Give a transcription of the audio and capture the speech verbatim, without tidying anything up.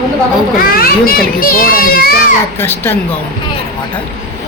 అవకలికి ఈంకలికి పోవడానికి చాలా కష్టంగా ఉంటుంది అనమాట.